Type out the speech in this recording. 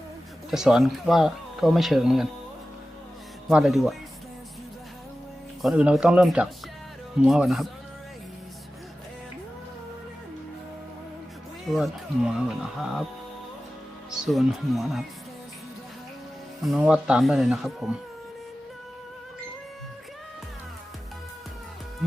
จะสอนว่าก็ไม่เชิงเหมือนกัน วาดเลยดีกว่า ก่อนอื่นเราต้องเริ่มจาก หัวก่อนนะครับ วาดหัวก่อนนะครับ ส่วนหัวนะครับ น้องวาดตามได้เลยนะครับผม